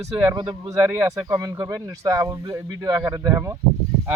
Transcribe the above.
কিছু এর মধ্যে বুঝারই আছে কমেন্ট করবেন, নিশ্চয় আবার ভিডিও আকারে দেখাবো।